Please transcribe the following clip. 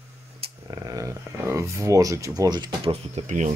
włożyć po prostu te pieniądze.